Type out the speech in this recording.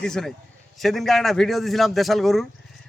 কিছু নেই। সেদিনকার একটা ভিডিও দিয়েছিলাম দেশাল গরুর।